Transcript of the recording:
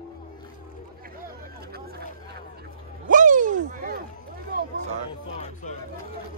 Woo! Sorry.